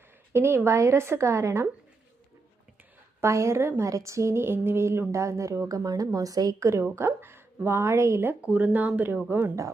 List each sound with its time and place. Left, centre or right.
0.3 s speech: right
3.2 s speech: right
3.8 s speech: right
6.9 s speech: right
8.5 s speech: right